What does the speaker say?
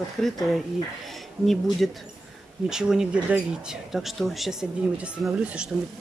Открытая и не будет ничего нигде давить. Так что сейчас я где-нибудь остановлюсь и что-нибудь.